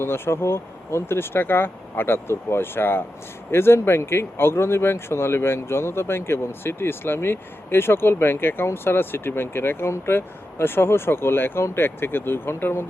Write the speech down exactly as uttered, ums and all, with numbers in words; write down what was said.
সহ উনত্রিশ টাকা আটাত্তর পয়সা। এজেন্ট ব্যাংকিং অগ্রণী ব্যাংক, সোনালী ব্যাংক, জনতা ব্যাংক এবং সিটি ইসলামী এই সকল ব্যাংক অ্যাকাউন্ট ছাড়া সিটি ব্যাংকের অ্যাকাউন্টে সহ সকল অ্যাকাউন্টে এক থেকে দুই ঘন্টার মধ্যে।